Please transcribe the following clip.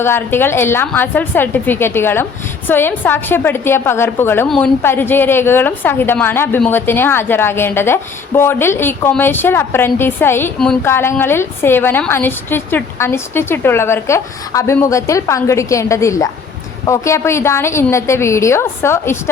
ഉദ്യോഗാർത്ഥികൾ എല്ലാം അസൽ സർട്ടിഫിക്കറ്റുകളും സ്വയം സാക്ഷ്യപ്പെടുത്തിയ പകർപ്പുകളും മുൻ പരിചയരേഖകളും സഹിതമാണ് അഭിമുഖത്തിന് ഹാജരാകേണ്ടത്. ബോർഡിൽ ഈ കൊമേഴ്ഷ്യൽ അപ്രന്റീസായി മുൻകാലങ്ങളിൽ സേവനം അനുഷ്ഠിച്ചിട്ടുള്ളവർക്ക് അഭിമുഖത്തിൽ പങ്കെടുക്കേണ്ടതില്ല. ഓക്കെ, അപ്പോൾ ഇതാണ് ഇന്നത്തെ വീഡിയോ. സോ.